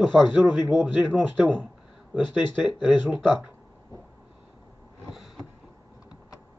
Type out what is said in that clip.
Fac 0,80901. Ăsta este rezultatul.